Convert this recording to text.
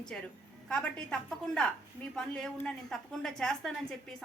కాబట్టి తప్పకుండా మీ పనులు ఏమున్నా నేను తప్పకుండా చేస్తానని చెప్పి.